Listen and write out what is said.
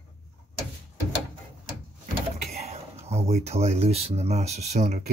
Okay, I'll wait till I loosen the master cylinder. Okay.